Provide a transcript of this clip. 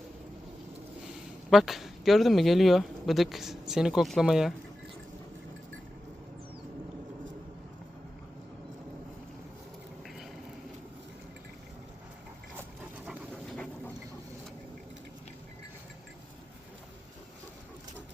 Bak gördün mü, geliyor bıdık seni koklamaya.